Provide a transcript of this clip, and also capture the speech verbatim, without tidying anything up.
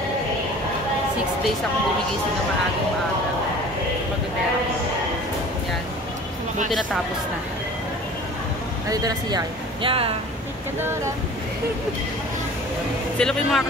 Six days akong gumigising na maagang maaga. Pag-therapy. Yan. Buti natapos na. Nandito na si Yaya. Yeah. Kadora. Sila po yung mga